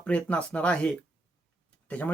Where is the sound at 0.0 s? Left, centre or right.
Left.